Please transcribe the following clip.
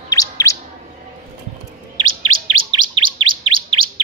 (no speech)